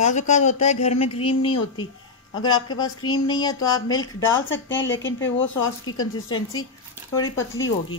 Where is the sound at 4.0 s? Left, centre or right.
Left.